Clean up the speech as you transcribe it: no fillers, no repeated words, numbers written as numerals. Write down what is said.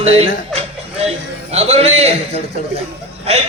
हा, बरं नाही.